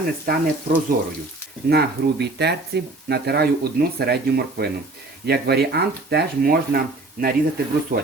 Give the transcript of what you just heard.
Не стане прозорою. На грубій терці натираю одну середню морквину. Як варіант, теж можна нарізати брусочки.